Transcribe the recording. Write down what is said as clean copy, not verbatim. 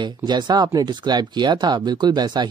जैसा आपने डिस्क्राइब किया था बिल्कुल वैसा।